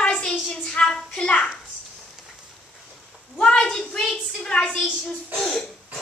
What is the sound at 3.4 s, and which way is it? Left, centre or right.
A woman's voice, centre.